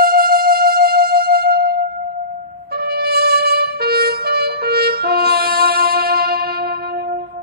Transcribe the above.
(no speech)